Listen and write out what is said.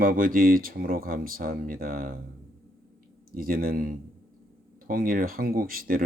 아버지, 참으로 감사합니다. 이제는 통일 한국 시대를